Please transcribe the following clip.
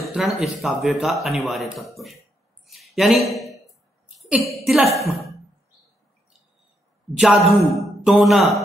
चित्रण इस काव्य का अनिवार्य तत्व है। यानी एक तिलस्म, जादू टोना।